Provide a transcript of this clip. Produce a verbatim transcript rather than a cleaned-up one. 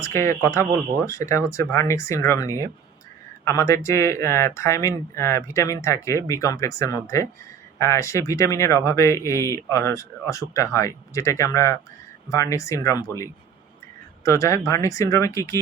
আজকে কথা বলবো সেটা হচ্ছে ভার্নিক সিনড্রোম নিয়ে। আমাদের যে থায়ামিন ভিটামিন থাকে বি কমপ্লেক্সের মধ্যে, সেই ভিটামিনের অভাবে এই অসুখটা হয়, যেটাকে আমরা ভার্নিক সিনড্রোম বলি। তো যাই হোক, ভার্নিক সিনড্রোমে কী কী